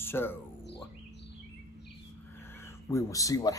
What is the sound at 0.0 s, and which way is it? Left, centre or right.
Speech, centre.